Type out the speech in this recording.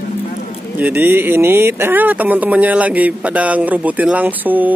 Jadi ini teman-temannya lagi pada ngerubutin langsung.